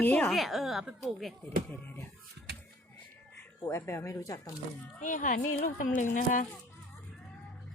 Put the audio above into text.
นี้เหรอ ปลูกเนี่ยเออเอาไปปลูกเนี่ย เดี๋ยวเดี๋ยวเดี๋ยวเดี๋ยวปู่แอปเบลไม่รู้จักตำลึง นี่ค่ะ นี่ลูกตำลึงนะคะ